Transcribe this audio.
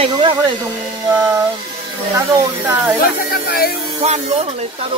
Chúng ta có thể dùng taro chúng ta ấy khoan lỗ hoặc lấy taro.